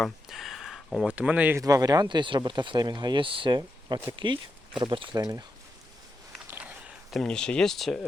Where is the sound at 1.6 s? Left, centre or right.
Right.